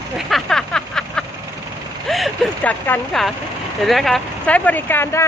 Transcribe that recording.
รู้จักกันค่ะ เห็นไหมคะ ใช้บริการได้